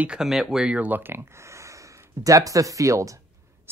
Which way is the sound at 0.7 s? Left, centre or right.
Right.